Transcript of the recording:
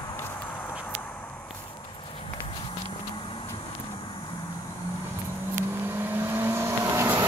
(no speech)